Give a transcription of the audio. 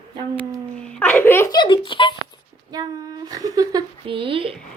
양. 아니, 왜 이렇게 늦게? 양. 비.